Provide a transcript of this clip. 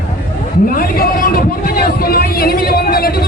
నాలుగవ రౌండ్ పూర్తి చేసుకున్న 800 అడుగులు.